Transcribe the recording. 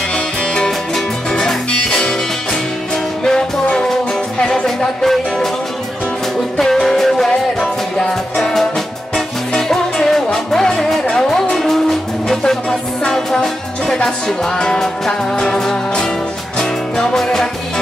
Meu amor era verdadeiro, o teu era pirata. O meu amor era ouro, o teu não passava de um pedaço de lata. Meu amor era rico.